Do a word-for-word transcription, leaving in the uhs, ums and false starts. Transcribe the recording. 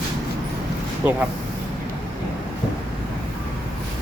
นี่ครับ